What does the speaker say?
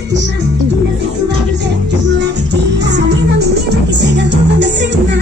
Linda, sensual do jeito que os moleques pira. Sou linda menina que chega roubando a cena.